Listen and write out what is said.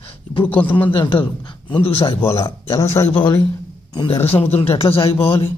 ఇప్పుడు కొంతమంది అంటారు ముందుకు సాగిపోవాలా? ఎలా సాగిపోవాలి? ముందు ఎర్ర సముద్రం ఉంటే ఎట్లా సాగిపోవాలి?